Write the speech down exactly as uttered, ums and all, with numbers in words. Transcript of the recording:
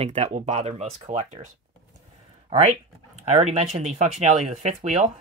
Think that will bother most collectors. All right, I already mentioned the functionality of the fifth wheel.